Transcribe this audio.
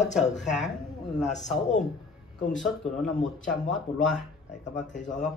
Trở kháng là 6 ohm, công suất của nó là 100W một loa. Đấy, các bác thấy rõ góc.